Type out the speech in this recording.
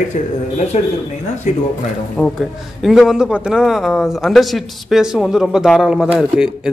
Left side திருப்பினீங்கன்னா seat open ஆகிடும். Okay, இங்கே வந்து பார்த்தீங்கன்னா அண்டர் சீட் ஸ்பேஸும் வந்து ரொம்ப தாராளமாக தான் இருக்குது.